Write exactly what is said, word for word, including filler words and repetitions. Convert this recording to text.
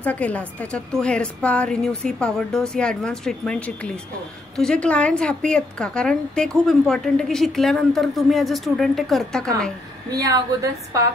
केलास, त्याच्यात तू हेअर स्पा, रिन्यूसी, पॉवर डोस या ॲडव्हान्स ट्रीटमेंट शिकलीस. हो. तुझे क्लायंट्स हॅपी आहेत का? कारण ते खूप इम्पॉर्टंट आहे की शिकल्यानंतर तुम्ही as a student ते करता का नाही. मी या अगोदर स्पा.